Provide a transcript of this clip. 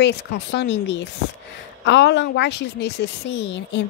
Concerning this. All unrighteousness is sin, and